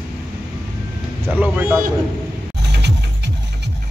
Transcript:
चलो बेटा कोई।